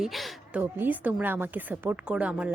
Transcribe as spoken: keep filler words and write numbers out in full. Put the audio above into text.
তো প্লিজ তোমরা আমাকে সাপোর্ট করো আমার।